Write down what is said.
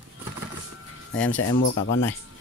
Thì em sẽ mua cả con này.